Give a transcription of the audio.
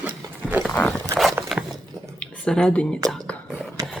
Всередині так.